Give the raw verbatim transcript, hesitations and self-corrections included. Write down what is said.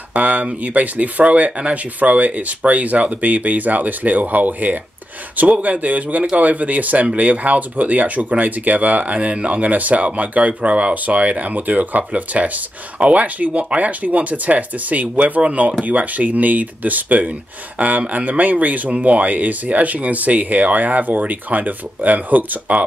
Um, you basically throw it, and as you throw it, it sprays out the B Bs out this little hole here. So what we're gonna do is we're gonna go over the assembly of how to put the actual grenade together, and then I'm gonna set up my GoPro outside and we'll do a couple of tests. I actually want, I actually want to test to see whether or not you actually need the spoon. Um, and the main reason why is, as you can see here, I have already kind of um, hooked up